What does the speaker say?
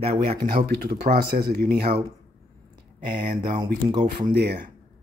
That way I can help you through the process if you need help, and we can go from there.